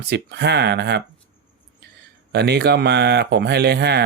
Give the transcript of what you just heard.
35 นะครับ อันนี้ก็มาผมให้เลข5